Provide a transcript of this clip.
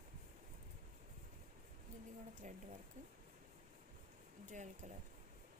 ఇది కూడా thread work, dual colour.